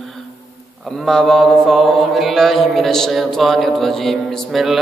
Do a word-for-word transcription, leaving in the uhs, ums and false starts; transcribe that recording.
أما بعد، فأعوذ بالله من الشيطان الرجيم. بسم الله.